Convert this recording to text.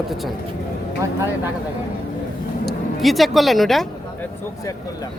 হতে চান। কি চেক করলেন ওটা? চোখ চেক করলাম।